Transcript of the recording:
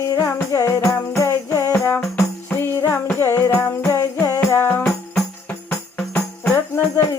Ram Jai Ram Jai Jai Ram, Shriram Jai Ram Jai Jai Ram. रत्न जरी.